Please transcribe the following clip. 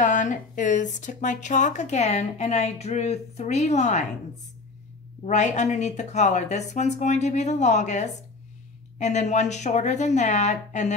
Done is took my chalk again and I drew 3 lines right underneath the collar. This one's going to be the longest, and then one shorter than that, and